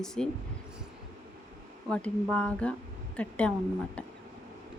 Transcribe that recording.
వాటిని బాగా కట్టామన్నమాట.